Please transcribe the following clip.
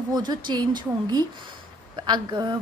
वो जो चेंज होंगी।